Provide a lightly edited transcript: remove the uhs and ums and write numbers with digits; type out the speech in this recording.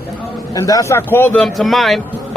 And thou shalt call them to mind.